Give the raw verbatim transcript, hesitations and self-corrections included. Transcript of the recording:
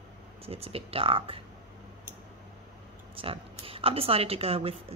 See, it's a bit dark. So I've decided to go with